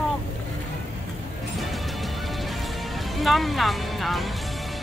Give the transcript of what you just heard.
Nom nom nom.